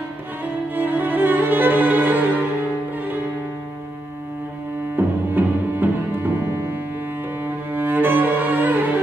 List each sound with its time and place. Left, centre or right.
0.7 s music: right
4.9 s music: right
7.4 s cello: right